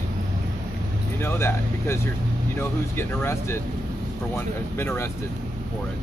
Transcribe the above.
You know that because you know who's getting arrested for one, has been arrested for it.